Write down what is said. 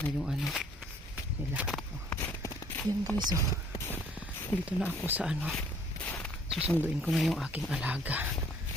Na yung ano nila. Oh. Yan guys, oh. Dito na ako sa ano. Susunduin ko na yung aking alaga.